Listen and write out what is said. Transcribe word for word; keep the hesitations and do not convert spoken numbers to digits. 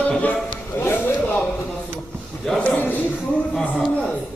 А я, а я, Ви давите на суд. Я Скажіть, кого ви Ага. представляєте?